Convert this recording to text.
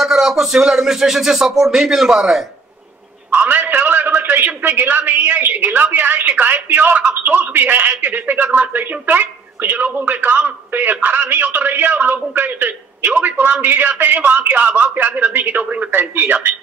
आपको civil administration से support नहीं मिल पा रहा है। हमें सिविल एडमिनिस्ट्रेशन से गिला नहीं है, गिला भी है, शिकायत भी है और अफसोस भी है ऐसे डिस्ट्रिक्ट एडमिनिस्ट्रेशन से कि जो लोगों के काम पे खरा नहीं उतर रही है और लोगों के जो भी प्लान दिए जाते हैं वहां से आगे रद्दी की टोकरी में फेंक दिए जाते हैं।